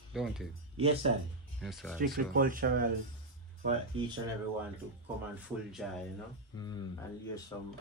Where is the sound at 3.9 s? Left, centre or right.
Centre.